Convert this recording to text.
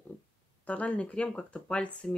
Тональный крем как-то пальцами.